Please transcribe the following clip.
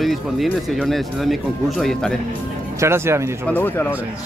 Disponible, si ellos necesitan mi concurso, ahí estaré. Muchas gracias, ministro. Cuando guste, a la hora.